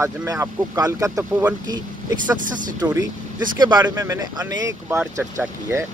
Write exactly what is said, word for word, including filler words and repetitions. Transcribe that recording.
आज मैं आपको कालका तपोवन की एक सक्सेस स्टोरी, जिसके बारे में मैंने अनेक बार चर्चा की है।